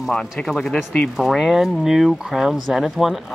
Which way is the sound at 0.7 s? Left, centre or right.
Left.